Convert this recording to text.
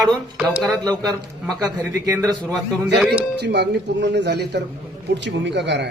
काढून लवकरात लवकर मका खरेदी केंद्र सुरुवात करून द्यावी. तुमची मागणी पूर्ण नाही झाली तर पुढची भूमिका काय?